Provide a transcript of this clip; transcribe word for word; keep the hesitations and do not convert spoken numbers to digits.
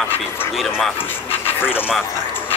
Mafia, we the mafia, free the mafia.